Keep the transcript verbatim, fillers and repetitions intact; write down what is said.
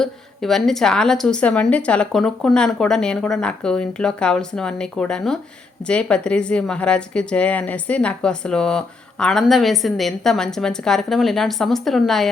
ఇవన్నీ చాలా చూసామండి. చాలా కొనుక్కున్నాను కూడా నేను కూడా, నాకు ఇంట్లో కావాల్సినవన్నీ కూడాను. జై పత్రిజీ మహారాజ్కి జై అనేసి నాకు అసలు ఆనందం వేసింది. ఎంత మంచి మంచి కార్యక్రమాలు, ఇలాంటి సంస్థలు ఉన్నాయా.